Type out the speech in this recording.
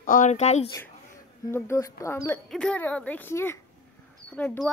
और गाइस हम लोग दोस्तों हम लोग इधर देखिए हमें दुआ।